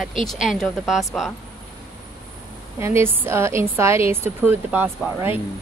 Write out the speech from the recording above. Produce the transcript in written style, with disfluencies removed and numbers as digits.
At each end of the busbar. And this inside is to put the busbar, right?